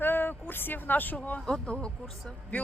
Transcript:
курсів нашого. Одного курсу.